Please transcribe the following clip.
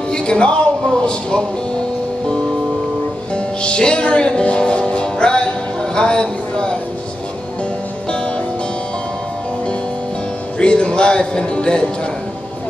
You can almost hold, shivering right behind your eyes, breathing life into dead time.